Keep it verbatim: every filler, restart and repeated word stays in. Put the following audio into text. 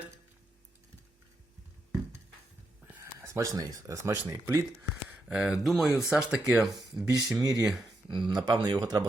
Смачний, смачний плід. Думаю, все ж таки в більшій мірі, напевно, його треба.